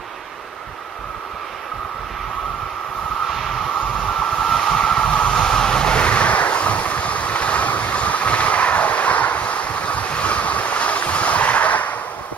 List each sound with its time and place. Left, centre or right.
3.3 s vehicle: centre
4.4 s a sound: centre
4.8 s vehicle: left